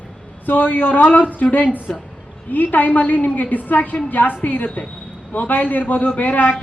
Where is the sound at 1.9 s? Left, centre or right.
Left.